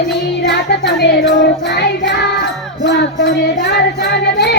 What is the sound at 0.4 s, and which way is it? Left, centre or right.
Music, left.